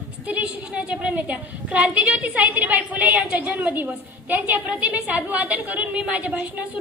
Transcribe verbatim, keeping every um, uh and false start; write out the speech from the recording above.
स्त्री शिक्षणाच्या प्रणेत्या क्रांतीज्योती सावित्रीबाई फुले यांचा जन्मदिवस. त्यांच्या प्रतिमेस अभिवादन करून मी माझ्या भाषणास.